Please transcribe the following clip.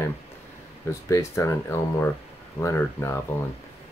It was based on an Elmore Leonard novel, and